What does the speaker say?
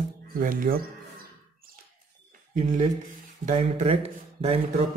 Value of inlet diameter at diameter of.